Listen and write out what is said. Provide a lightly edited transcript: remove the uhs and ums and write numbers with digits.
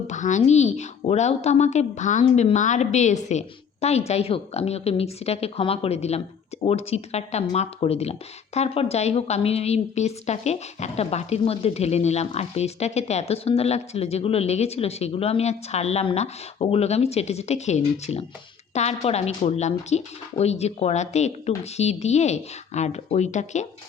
ভাঙি, ওরাও তো আমাকে ভাঙবে, মারবে এসে। তাই যাই হোক, আমি ওকে মিক্সিটাকে ক্ষমা করে দিলাম, ওর চিৎকারটা মাফ করে দিলাম। তারপর যাই হোক, আমি ওই পেস্টটাকে একটা বাটির মধ্যে ঢেলে নিলাম। আর পেস্টটা খেতে এত সুন্দর লাগছিলো, যেগুলো লেগেছিলো সেগুলো আমি আর ছাড়লাম না, ওগুলোকে আমি চেটে চেটে খেয়ে নিচ্ছিলাম। তারপর আমি করলাম কি, ওই যে কড়াতে একটু ঘি দিয়ে আর ওইটাকে।